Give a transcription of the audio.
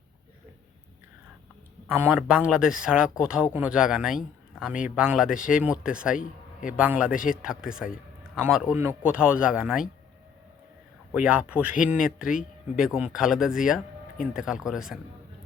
আমার বাংলাদেশ ছাড়া কোথাও কোনো জায়গা নাই। আমি বাংলাদেশেই মরতে চাই, এই বাংলাদেশেই থাকতে চাই, আমার অন্য কোথাও জায়গা নাই। ওই আপোষহীন নেত্রী বেগম খালেদা জিয়া ইন্তেকাল করেছেন।